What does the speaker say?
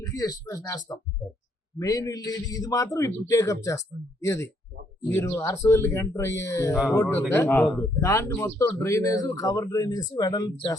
Estimation వేస్తాం. Main ఇల్లు ఇది మాత్రం ఇప్పుడు టేకప్ చేస్తాం. ఏది మీరు అరసవల్లికి ఎంటర్ అయ్యే రోడ్డు ఉందా, దాన్ని మొత్తం drainage, cover drainage వెడల్పు చేస్తాం.